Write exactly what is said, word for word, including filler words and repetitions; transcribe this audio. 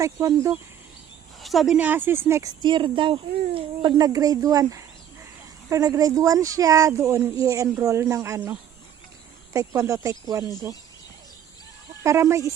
Taekwondo. Sabi ni Asis, next year daw. Pag nag-grade one. Pag nag-grade one siya, doon i-enroll ng ano, taekwondo, taekwondo. Para may.